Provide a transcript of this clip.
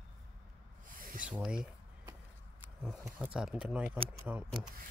สวย เอาทำความสะอาดมันจักหน่อยก่อนพี่น้อง